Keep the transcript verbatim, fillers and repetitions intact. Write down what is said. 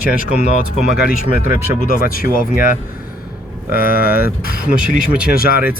Ciężką noc, pomagaliśmy trochę przebudować siłownię. E, pff, nosiliśmy ciężary.